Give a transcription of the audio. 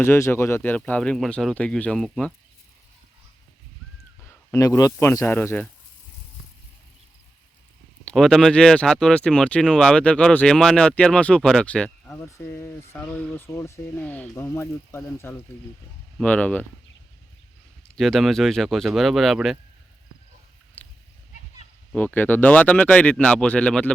જોઈ શકો છો, અત્યારે ફ્લાવરિંગ પણ શરૂ થઈ ગયું છે અમુકમાં અને ગ્રોથ પણ સારો છે. હવે તમે જે 7 વર્ષથી મરચીનું વાવેતર કરો છો એમાં અને અત્યારમાં શું ફરક છે? આ વર્ષે સારો એવો છોડ છે ને ઘઉંમાં જ ઉત્પાદન ચાલુ થઈ ગયું છે. બરાબર, જે તમે જોઈ શકો છો, બરાબર આપણે. ઓકે, તો દવા તમે કઈ રીતના આપો છો? એટલે મતલબ?